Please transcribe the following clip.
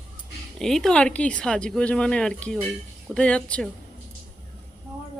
এই তো আর কি সাজগোজ, মানে আর কি। ওই কোথায় যাচ্ছ?